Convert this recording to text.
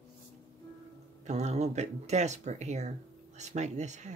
Feeling a little bit desperate here. Let's make this happen.